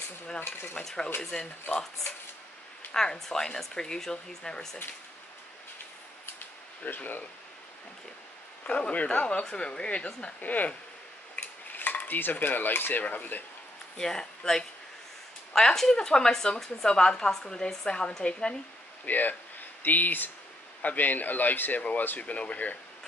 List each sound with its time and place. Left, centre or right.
0.4 s stir: left
0.8 s speech: centre
2.9 s speech: centre
7.0 s speech: left
8.8 s speech: left
9.4 s speech: centre
10.4 s speech: left
11.7 s cutlery: left
13.0 s speech: left
13.9 s speech: centre
19.0 s speech: left